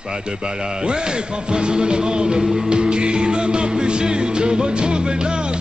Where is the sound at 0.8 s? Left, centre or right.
Right.